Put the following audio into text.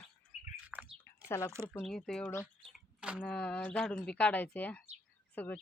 चला खुरपून घेतो एवढं आणि झाडून बी काढायचं या सगळं.